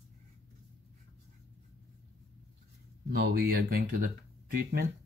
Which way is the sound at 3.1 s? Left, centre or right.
Right.